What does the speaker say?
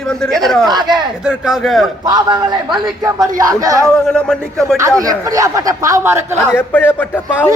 வந்திருக்கிறார். எதற்காக? எதற்காக? உன் பாவங்களை மன்னிக்கும்படியாக. உன் பாவங்களை மன்னிக்கும்படியாக. அது எப்படியாப்பட்ட பாவமா இருக்கலாம்? அது எப்படிப்பட்ட பாவம்?